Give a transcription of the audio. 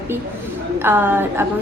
Tapi abang.